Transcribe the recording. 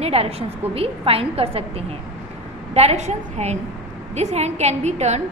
Directions को भी find कर सकते हैं। Directions hand, this hand can be turn.